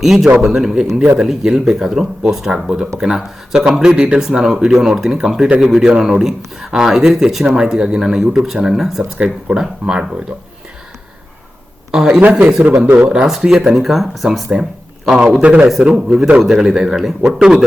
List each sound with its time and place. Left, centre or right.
0.0 s speech: centre
2.5 s speech: centre
9.1 s speech: centre
11.9 s a man's voice: centre
13.1 s a man's voice: centre; by 15.6 s right
15.8 s speech: centre